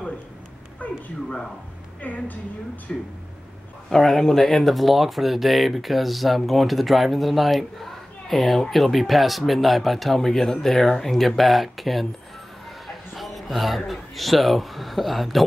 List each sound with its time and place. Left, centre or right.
0.8 s a sound: left
2.0 s a woman's voice: left
3.9 s speech: centre